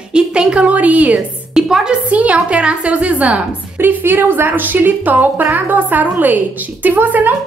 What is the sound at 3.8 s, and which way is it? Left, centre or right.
A woman's voice, right.